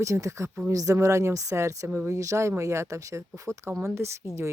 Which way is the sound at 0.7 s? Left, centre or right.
Right.